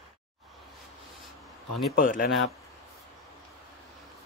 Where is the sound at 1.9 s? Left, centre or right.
Left.